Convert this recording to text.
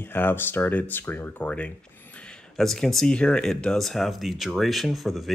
Have started screen recording. As you can see here, it does have the duration for the video.